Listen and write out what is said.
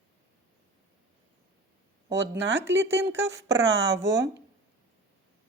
Одна клітинка вправо.